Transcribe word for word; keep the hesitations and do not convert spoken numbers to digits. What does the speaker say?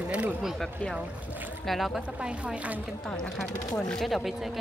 หนุนหมุนแป๊บเดียว เดี๋ยวเราก็จะไปฮอยอันกันต่อนะคะทุกคนก็เดี๋ยวไปเจอกัน